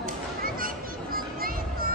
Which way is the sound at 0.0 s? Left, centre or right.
Right.